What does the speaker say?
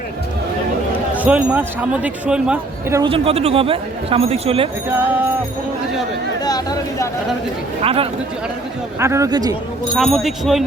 শৈল মাছ, সামুদ্রিক শৈল মাছ। এটার ওজন কতটুকু হবে সামুদ্রিক শৈলের? এটা 15 কেজি হবে। এটা 18 কেজি, 18 কেজি। 18 কেজি, 18 কেজি হবে। 18 কেজি সামুদ্রিক শৈল।